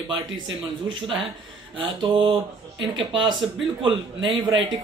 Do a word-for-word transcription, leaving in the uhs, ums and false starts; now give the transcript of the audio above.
Laboratory से मंजूर शुदा हैं। तो इनके पास बिल्कुल नई वैरायटी।